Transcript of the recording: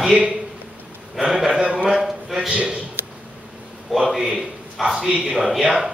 Να μην μπερδεύουμε το εξής, ότι αυτή η κοινωνία.